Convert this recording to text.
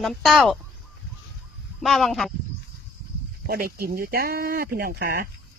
น้ำเต้า มาวังหัน พอได้กินอยู่จ้าพี่น้องค่ะ